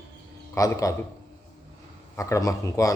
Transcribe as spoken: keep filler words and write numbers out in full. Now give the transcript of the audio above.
కాదు కాదు, అక్కడ మాకు ఇంకో.